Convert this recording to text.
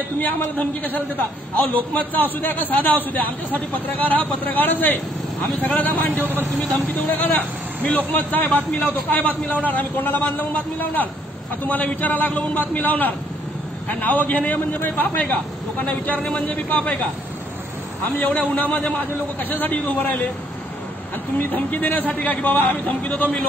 तुम्ही आम्हाला धमकी कशाला देता? अहो, लोकमतचा असू द्या का साधा असू द्या, आमच्यासाठी पत्रकार हा पत्रकारच आहे. आम्ही सगळ्यांना मान ठेवतो, पण तुम्ही धमकी देऊ नका ना. मी लोकमतचा आहे, बातमी लावतो. काय बातमी लावणार? आम्ही कोणाला बांधलं म्हणून बातमी लावणार का? तुम्हाला विचारा लागलो म्हणून बातमी लावणार काय? नावं घेणे म्हणजे काही पाप आहे का? लोकांना विचारणे म्हणजे बी पाप आहे का? आम्ही एवढ्या उन्हामध्ये माझे लोक कशासाठी इथं उभं राहिले आणि तुम्ही धमकी देण्यासाठी का की बाबा आम्ही धमकी देतो मी?